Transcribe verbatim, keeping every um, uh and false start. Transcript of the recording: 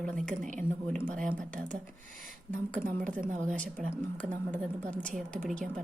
ഇവിടെ നിൽക്കുന്നത് എന്ന് പോലും പറയാൻ പറ്റാത്ത, നമുക്ക് നമ്മുടേതെന്ന് അവകാശപ്പെടാം, നമുക്ക് നമ്മുടേതെന്ന് പറഞ്ഞ് ചേർത്ത് പിടിക്കാൻ.